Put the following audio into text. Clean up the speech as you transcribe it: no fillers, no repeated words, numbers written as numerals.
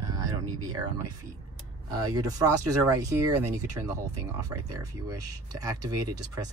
I don't need the air on my feet. Your defrosters are right here, and then you could turn the whole thing off right there if you wish. To activate it, just press